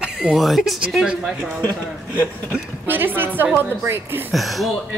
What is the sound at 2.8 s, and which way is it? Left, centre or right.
A woman's voice, right.